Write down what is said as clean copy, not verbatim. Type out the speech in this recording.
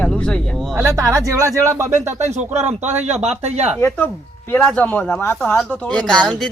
નાનું છે યાર. એટલે તારા જેવડા જેવડા બબે ને તતઈ છોકરો રમતો થઈ ગયો, બાપ થઈ ગયા. એ તો પેલા જમાનામાં, આ તો હાલ તો થોડું એ કારણથી.